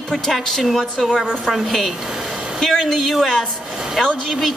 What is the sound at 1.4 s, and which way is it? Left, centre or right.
Speech, centre.